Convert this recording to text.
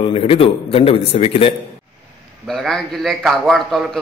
ಹಿಡಿದು ದಂಡ ವಿಧಿಸಬೇಕಿದೆ. ಬೆಳಗಾವಿ ಜಿಲ್ಲೆ ಕಾಗವಾಡ ತಾಲೂಕು.